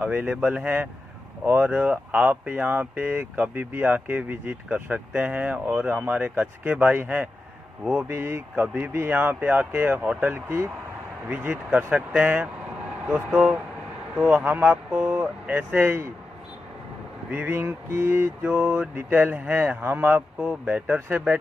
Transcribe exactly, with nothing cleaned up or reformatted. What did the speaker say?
Available हैं और आप यहाँ पे कभी भी आके विजिट कर सकते हैं। और हमारे कच्छ के भाई हैं वो भी कभी भी यहाँ पे आके होटल की विजिट कर सकते हैं। दोस्तों, तो हम आपको ऐसे ही वीविंग की जो डिटेल है हम आपको बेटर से बेटर।